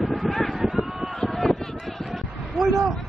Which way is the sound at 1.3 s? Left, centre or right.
Centre.